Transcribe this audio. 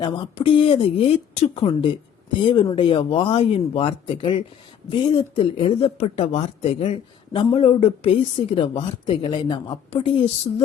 நாம் அப்படியே அதை ஏற்றுக்கொண்டு தேவனுடைய வாயின் வார்த்தைகள், வேதத்தில் எழுதப்பட்ட வார்த்தைகள், நம்மளோடு பேசுகிற வார்த்தைகளை நாம் அப்படியே.